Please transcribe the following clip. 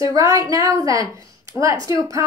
So right now then, let's do a